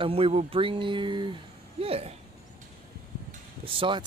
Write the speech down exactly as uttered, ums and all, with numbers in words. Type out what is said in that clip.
And we will bring you, yeah, the sights.